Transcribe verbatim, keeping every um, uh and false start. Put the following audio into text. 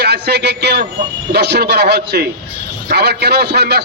আসিয়াকে কেউ দর্শন করা হচ্ছে? আবার কেন ছয় মাস?